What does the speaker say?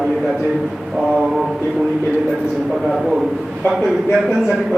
त्याचे ते कोणी केले, त्याचे शिल्पकार कोण, फक्त विद्यार्थ्यांसाठी.